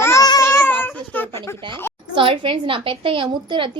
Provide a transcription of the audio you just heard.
நான் அப்படியே பாக்ஸில் ஸ்டோர் பண்ணிக்கிட்டேன். சாரி ஃப்ரெண்ட்ஸ், நான் பெத்த என் முத்து ரத்தி.